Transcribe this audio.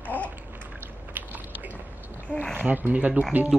น้องคนนี้ก็ดุกดิกดุ